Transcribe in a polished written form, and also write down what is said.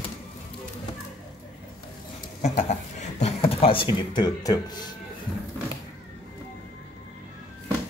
Ternyata masih ditutup.